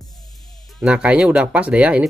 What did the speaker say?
Nah, kayaknya udah pas deh ya. Ini